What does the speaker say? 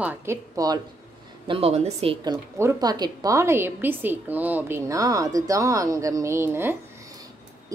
Packet பால் நம்ம வந்து சேர்க்கணும். ஒரு பாக்கெட் பாலை எப்படி சேர்க்கணும் அப்படின்னா அதுதான் அங்கே மெயினு.